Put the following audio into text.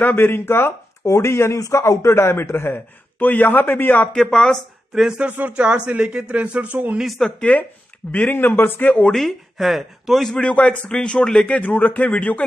Bearing का OD यानी उसका आउटर डायमीटर है। तो यहां पे भी आपके पास 6304 से लेके 6319 तक के बेरिंग नंबर्स के ओडी हैं। तो इस वीडियो का एक स्क्रीनशॉट लेके जरूर रखें वीडियो के।